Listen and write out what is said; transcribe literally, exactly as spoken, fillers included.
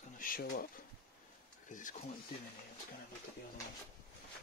Gonna show up because it's quite dim in here. Let's go and have a look at the other one.